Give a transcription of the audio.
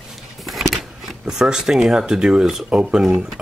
The first thing you have to do is open